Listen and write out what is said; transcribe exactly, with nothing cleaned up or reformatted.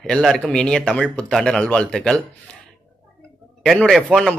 எல்லாருக்கும் இனிய தமிழ் புத்தாண்டு நல்வாழ்த்துக்கள். என்னுடைய ஃபோன் நம்பர்.